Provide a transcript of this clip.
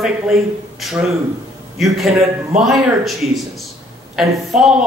Perfectly true. You can admire Jesus and follow.